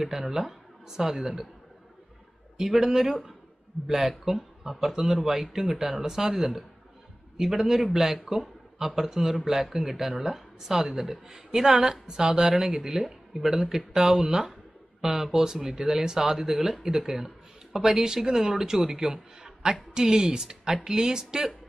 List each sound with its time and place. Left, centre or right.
0.0 s speech: centre
2.5 s a man's voice: centre
7.3 s speech: centre
13.5 s a woman's voice: centre